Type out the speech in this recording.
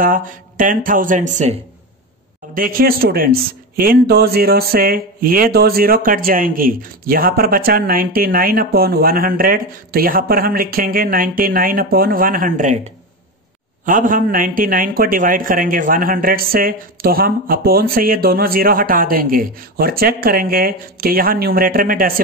10,000 से। अब देखिए स्टूडेंट्स, इन दो जीरो से ये दो जीरो कट जाएंगी, यहाँ पर बचा 99 अपॉन 100, तो यहाँ पर हम लिखेंगे 99 अपॉन 100। अब हम 99 को डिवाइड करेंगे 100 से, तो हम अपॉन से ये दोनों जीरो हटा देंगे और चेक करेंगे कि यहाँ न्यूमरेटर में डेसिमल।